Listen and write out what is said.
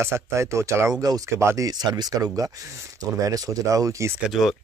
सकता है तो चलाऊंगा, उसके बाद ही सर्विस करूंगा। और मैंने सोच रहा हूँ कि इसका जो